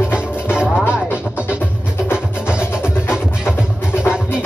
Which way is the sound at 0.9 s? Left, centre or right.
Right.